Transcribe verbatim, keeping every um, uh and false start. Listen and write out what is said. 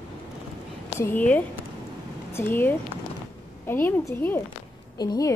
To here, to here, and even to here. In here.